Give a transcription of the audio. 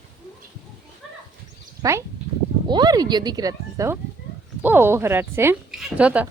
ભાઈ ઓરી ગયો દીકરા તો બહુ ઓહરાટ છે જોતા.